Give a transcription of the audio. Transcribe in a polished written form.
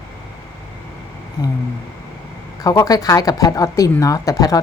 เขาก็คล้ายๆกับแพทออสตินเนาะแต่แพท